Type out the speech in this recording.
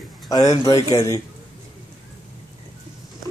I didn't break any.